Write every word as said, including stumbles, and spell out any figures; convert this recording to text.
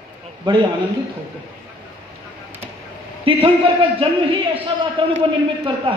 बड़े आनंदित होते हैं। तीर्थंकर का जन्म ही ऐसा वातावरण को निर्मित करता है।